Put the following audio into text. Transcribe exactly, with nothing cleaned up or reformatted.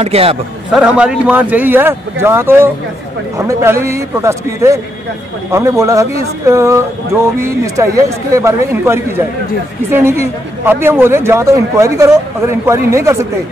क्या है अब? सर, हमारी डिमांड यही है, जहाँ तो हमने पहले भी प्रोटेस्ट किए थे, हमने बोला था कि इस जो भी लिस्ट आई है इसके बारे में इंक्वायरी की जाए, किसी ने नहीं की। अब भी हम बोल रहे हैं जहाँ तो इंक्वायरी करो, अगर इंक्वायरी नहीं कर सकते।